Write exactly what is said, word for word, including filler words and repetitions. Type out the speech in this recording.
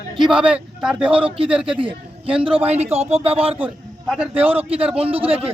কিভাবে তার দেহরক্ষীদেরকে দিয়ে কেন্দ্র বাহিনীকে অপব্যবহার করে তাদের দেহরক্ষীদের বন্দুক রেখে।